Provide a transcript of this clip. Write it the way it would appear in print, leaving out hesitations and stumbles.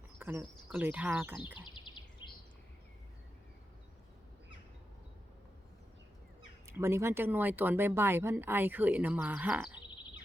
ก็เลยท่ากันค่ะ บัดนี้พันจักหน่อยตอนบ่ายๆ พันอ้ายเขยน่ะมาหา